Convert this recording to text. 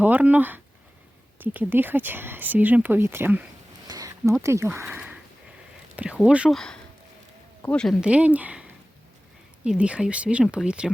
Гарно, тільки дихати свіжим повітрям. Ну, от і я приходжу кожен день і дихаю свіжим повітрям.